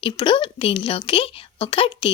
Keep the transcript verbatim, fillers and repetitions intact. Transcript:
ఇప్పుడు దీనిలోకి ఒక టీ.